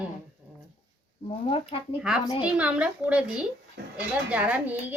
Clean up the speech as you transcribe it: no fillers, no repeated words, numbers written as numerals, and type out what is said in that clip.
মোমোর খাটনি। Half steam আমরা করে দিই। এবার যারা নিয়ে।